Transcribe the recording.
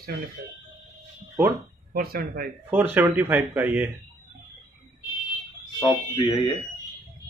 475। 475 का ये। सॉफ्ट भी है ये।